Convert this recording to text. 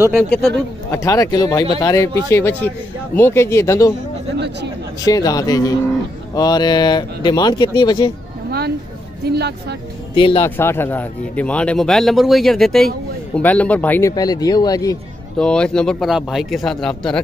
दो टाइम कितना दूध? 18 किलो भाई बता रहे हैं। पीछे बच्ची मुँह के जी दंदो 6 दांत है जी। और डिमांड कितनी है बच्चे? डिमांड 3,60,000। 3,60,000 जी डिमांड है। मोबाइल नंबर वही जरा देते ही, मोबाइल नंबर भाई ने पहले दिया हुआ है जी, तो इस नंबर पर आप भाई के साथ राब्ता रख।